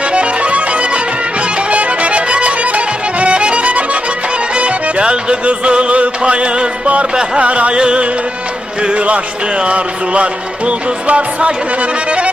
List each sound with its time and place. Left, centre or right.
0.1 s music: right